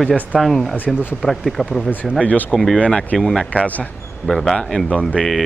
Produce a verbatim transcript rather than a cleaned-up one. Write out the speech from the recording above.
Ya están haciendo su práctica profesional. Ellos conviven aquí en una casa, ¿verdad? En donde